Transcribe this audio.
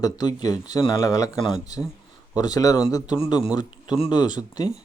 தூக்கி வச்சு நல்லா விளக்கெண்ணெய் வச்சு, ஒரு சிலர் வந்து துண்டு சுற்றி.